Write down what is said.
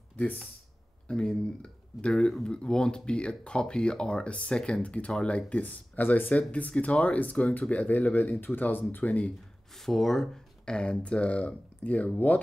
This, I mean, there won't be a copy or a second guitar like this. As I said, this guitar is going to be available in 2024, and yeah, what